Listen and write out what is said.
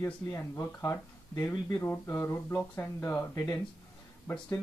Seriously and work hard. There will be roadblocks and dead ends, but still.